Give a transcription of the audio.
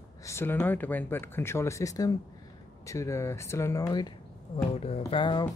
Solenoid, the Rainbird controller system, to the solenoid or the valve.